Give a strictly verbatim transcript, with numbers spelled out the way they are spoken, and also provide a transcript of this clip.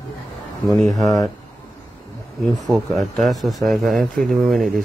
Melihat info ke atas, so saya akan entry lima minit di.